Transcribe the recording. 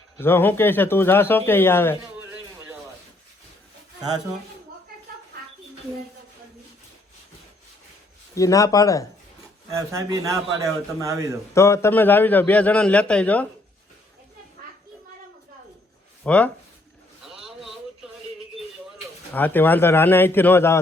જો હું કહે છે, તું જાશો કે ઈ આવે? જાશો? એ ના પાડે. એ સાહેબ, એ ના પાડે, હવે તમે આવી જાઓ. તો તમે જ આવી જાઓ, બે જણાને લેતા આવજો હો. હા, તે વાંધો નહીં, આને અહીંથી ન જ આવે.